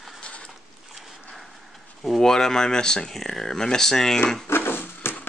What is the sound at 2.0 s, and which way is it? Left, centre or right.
Speech, centre.